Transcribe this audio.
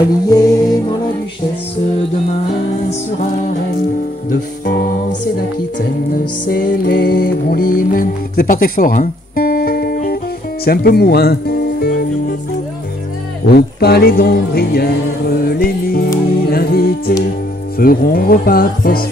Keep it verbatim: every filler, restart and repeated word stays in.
Aliénor la duchesse demain sera reine de France et d'Aquitaine, célébrons l'hymen. C'est pas très fort, hein? C'est un peu mou, hein? Au palais d'Ombrière, les mille invités feront repas prospère.